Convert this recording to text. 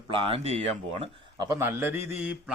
Plant ചെയ്യാൻ പോവാണ്. അപ്പം നല്ല രീതിയിൽ ഈ